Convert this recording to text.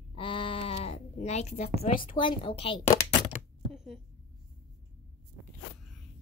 Like the first one? Okay.